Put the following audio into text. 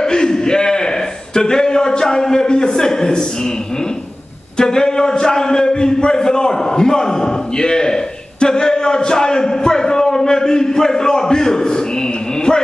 Be. Yes. Today your giant may be a sickness. Mm-hmm. Today your giant may be, praise the Lord, money. Yes. Today your giant, praise the Lord, may be, praise the Lord, bills. Mm-hmm. Praise